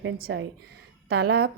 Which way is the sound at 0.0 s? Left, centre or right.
Right.